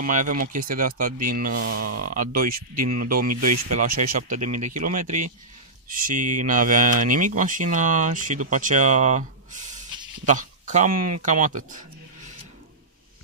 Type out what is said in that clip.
Mai avem o chestie de asta din 2012 la 67.000 de kilometri și n-avea nimic mașina și după aceea, da, cam atât.